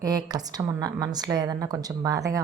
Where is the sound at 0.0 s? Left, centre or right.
Centre.